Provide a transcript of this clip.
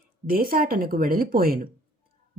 దేశాటనకు వెడలిపోయెను.